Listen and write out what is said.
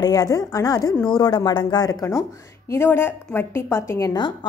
கிடையாது, ஆனால் அது 100ஓட மடங்காக இருக்கணும். இதோட வட்டி பார்த்திங்கன்னா